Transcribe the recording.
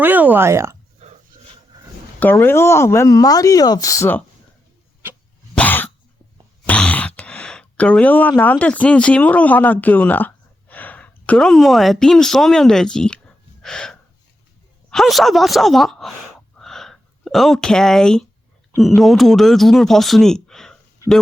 고릴라야. 고릴라 왜 말이 없어? 팍, 팍. 고릴라 나한테 진심으로 화났구나. 그럼 뭐해? 빔 쏘면 되지. 한 쏴봐, 쏴봐. 오케이. 너도 내 눈을 봤으니. 내